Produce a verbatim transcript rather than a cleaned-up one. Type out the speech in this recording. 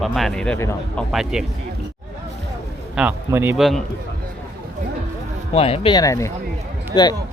ประมาณนี้เด้อพี่น้องของปลาเจก อ้าวมื้อนี้เบิ่ง ห่วยมันเป็นยังไงนี่ เอ้ย